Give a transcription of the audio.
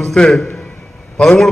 చూస్తే 13.